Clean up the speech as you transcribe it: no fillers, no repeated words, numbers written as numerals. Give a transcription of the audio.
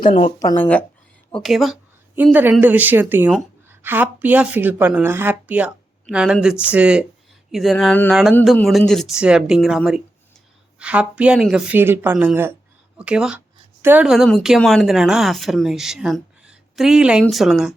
Note பண்ணுங்கள். ஓகேவா? இந்த ரெண்டு விஷயத்தையும் ஹாப்பியாக ஃபீல் பண்ணுங்கள். ஹாப்பியாக நடந்துச்சு, இது நடந்து முடிஞ்சிருச்சு அப்படிங்கிற மாதிரி ஹாப்பியாக நீங்கள் ஃபீல் பண்ணுங்கள். ஓகேவா? தேர்ட் வந்து முக்கியமானது என்னென்னா அஃபர்மேஷன். 3 லைன் சொல்லுங்கள்.